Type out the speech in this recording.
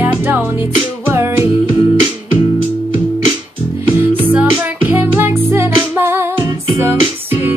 I don't need to worry. Summer came like cinnamon, so sweet.